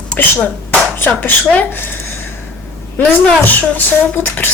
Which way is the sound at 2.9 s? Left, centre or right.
Left.